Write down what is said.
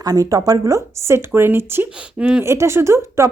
আমি টপারগুলো সেট করে নিচ্ছি। এটা শুধু।